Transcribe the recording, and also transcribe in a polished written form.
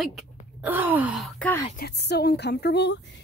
Like, oh God, that's so uncomfortable.